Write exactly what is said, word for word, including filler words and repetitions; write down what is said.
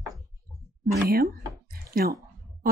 My hem. Now,